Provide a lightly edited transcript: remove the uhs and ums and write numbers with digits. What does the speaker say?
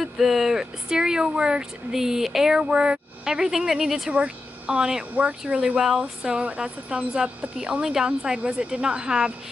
The stereo worked, the air worked, everything that needed to work on it worked really well, so that's a thumbs up. But the only downside was it did not have